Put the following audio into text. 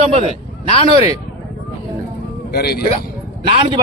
400. 400.